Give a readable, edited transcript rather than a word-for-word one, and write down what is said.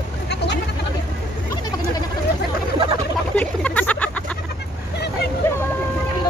Bakit may paganyan-ganyan ka sa